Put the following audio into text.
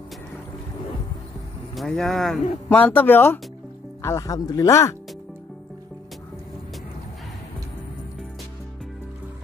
Lumayan. Mantap ya. Alhamdulillah.